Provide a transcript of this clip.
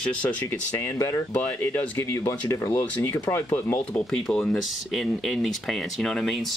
just so she could stand better, but it does give you a bunch of different looks, and you could probably put multiple people in these pants, you know what I mean?